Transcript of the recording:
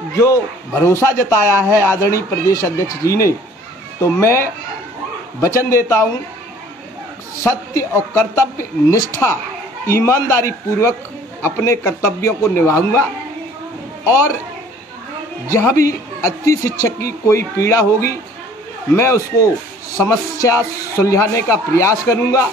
जो भरोसा जताया है आदरणीय प्रदेश अध्यक्ष जी ने, तो मैं वचन देता हूं सत्य और कर्तव्य निष्ठा ईमानदारी पूर्वक अपने कर्तव्यों को निभाऊंगा और जहां भी अतिथि शिक्षक की कोई पीड़ा होगी मैं उसको समस्या सुलझाने का प्रयास करूंगा।